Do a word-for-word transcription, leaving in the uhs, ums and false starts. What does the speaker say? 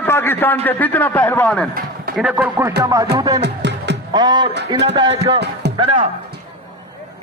पाकिस्तान के जितना पहलवान हैं इन्हें कोल कुर्सियां मौजूद हैं और इन्हों का एक।